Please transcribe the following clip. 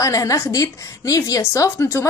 أنا هنا خديت نيفيا سوفت، نتوما.